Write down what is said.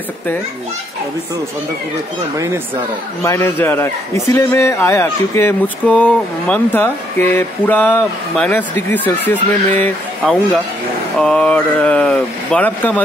सकते हैं। अभी तो संदकफू में पूरा माइनस जा रहा है, माइनस जा रहा है, इसीलिए मैं आया क्योंकि मुझको मन था कि पूरा माइनस डिग्री सेल्सियस में मैं आऊँगा और बर्फ का।